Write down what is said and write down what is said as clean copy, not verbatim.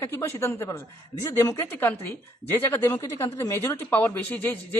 কিভাবে সিদ্ধান্ত নিতে পারে? This is democratic country. যে জায়গা ডেমোক্রেটিক কান্ট্রিতে মেজরিটি পাওয়ার বেশি, যে